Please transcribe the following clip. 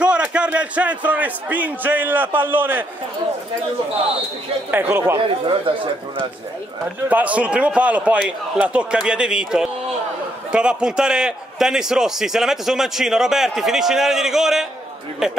Ancora Carli al centro, respinge il pallone. Eccolo qua. Va sul primo palo, poi la tocca via De Vito. Prova a puntare Dennis Rossi, se la mette sul mancino, Roberti finisce in area di rigore e